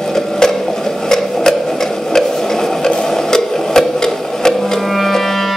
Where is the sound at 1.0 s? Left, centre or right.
Centre.